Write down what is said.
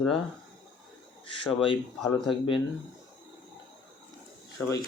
সবাই ভালো থাকবেন। সবাই।